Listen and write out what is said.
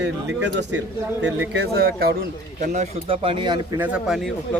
Leakage असतील ते leakage काढून त्यांना शुद्ध पाणी आणि पिण्याचं पाणी उपलब्ध.